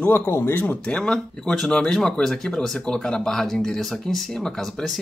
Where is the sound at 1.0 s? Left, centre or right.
Centre.